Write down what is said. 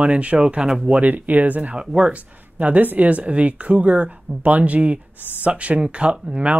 And show kind of what it is and how it works. Now this is the Cougar Bungee Suction Cup Mount.